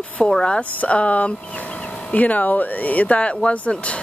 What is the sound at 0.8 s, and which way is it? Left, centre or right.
Speech, left.